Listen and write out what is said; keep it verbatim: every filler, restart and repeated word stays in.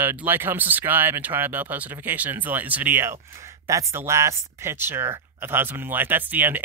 Like, comment, subscribe, and turn on bell post notifications and like this video. That's the last picture of husband and wife. That's the end.